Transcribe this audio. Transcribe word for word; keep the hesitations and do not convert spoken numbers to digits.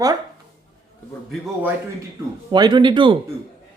তারপর? তারপর Vivo Y twenty two. Y twenty two. Two.